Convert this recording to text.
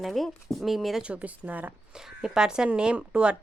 అనేవి మీ మీద చూపిస్తున్నారా? మీ person name 2 are.